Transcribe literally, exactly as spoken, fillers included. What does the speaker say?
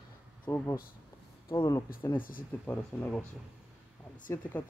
Tubos, todo lo que usted necesite para su negocio. Al siete catorce.